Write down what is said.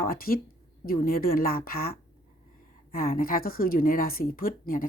อาทิตย์อยู่ในเรือนลาภะ นะคะก็คืออยู่ในราศีพฤษเนี่ย